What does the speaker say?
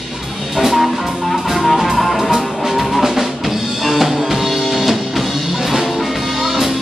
(no speech)